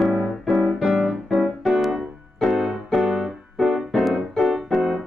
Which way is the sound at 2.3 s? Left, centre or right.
Centre.